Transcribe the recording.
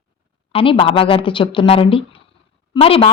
అని బాబాగారితో చెప్తున్నారండి. మరి.